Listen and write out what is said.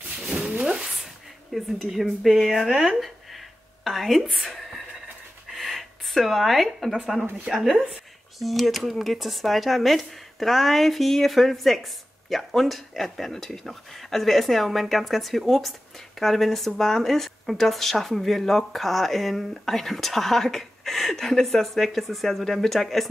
Ups, hier sind die Himbeeren. 1, 2 und das war noch nicht alles. Hier drüben geht es weiter mit 3, 4, 5, 6. Ja, und Erdbeeren natürlich noch. Also wir essen ja im Moment ganz, ganz viel Obst, gerade wenn es so warm ist. Und das schaffen wir locker in einem Tag. Dann ist das weg. Das ist ja so der Mittagessen.